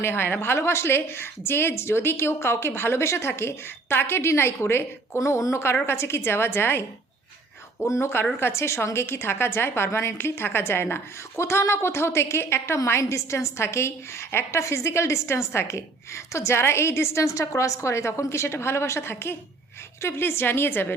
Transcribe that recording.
হয় না। ভালোবাসলে যে যদি কেউ কাউকে ভালোবেসে থাকে, তাকে ডিনাই করে কোনো অন্য কারোর কাছে কি যাওয়া যায়? অন্য কারোর কাছে সঙ্গে কি থাকা যায়? পার্মানেন্টলি থাকা যায় না। কোথাও না কোথাও থেকে একটা মাইন্ড ডিস্টেন্স থাকেই, একটা ফিজিক্যাল ডিস্টেন্স থাকে। তো যারা এই ডিস্টেন্সটা ক্রস করে, তখন কি সেটা ভালোবাসা থাকে? একটু প্লিজ জানিয়ে যাবেন।